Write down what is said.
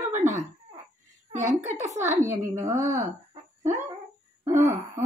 ರಮಣ, ವೆಂಕಟಸ್ವಾಮಿಯ ನೀನು? ಹಾಂ. ಹ್ಞೂ.